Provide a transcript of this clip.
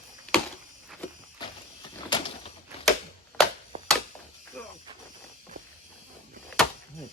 (no speech)